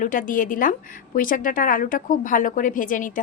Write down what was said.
আলুটা দিয়ে দিলাম। পুঁইশাক ডাঁটার আলুটা খুব ভালো করে ভেজে নিতে।